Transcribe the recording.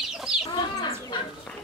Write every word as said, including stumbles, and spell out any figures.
(no speech)